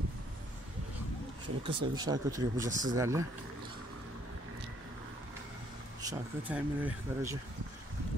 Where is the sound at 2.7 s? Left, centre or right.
Centre.